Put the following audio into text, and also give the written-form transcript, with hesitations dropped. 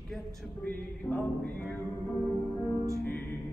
Get to be a beauty.